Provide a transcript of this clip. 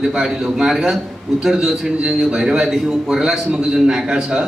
पहाडी लोकमार्ग उत्तर दक्षिण जुन यो भैरवादेखि ओर्लासम्मको जुन नाका छ।